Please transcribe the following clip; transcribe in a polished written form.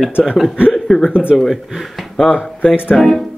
Time he runs away. Oh, thanks, Ty.